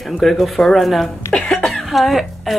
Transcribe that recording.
I'm gonna go for a run now. Hi.